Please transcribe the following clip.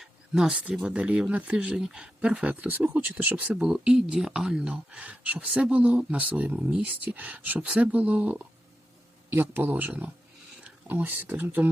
Настрій водоліїв на тиждень перфектус. Ви хочете, щоб все було ідеально, щоб все було на своєму місці, щоб все було як положено. Ось тому.